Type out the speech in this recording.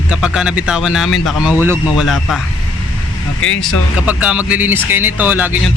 Kapag ka nabitawan namin, baka mahulog, mawala pa. Okay, so kapag ka maglilinis kayo nito, lagi nyo